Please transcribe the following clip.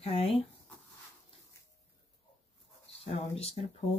Okay, so I'm just going to pull